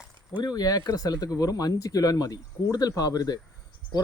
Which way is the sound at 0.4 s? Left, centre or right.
Left.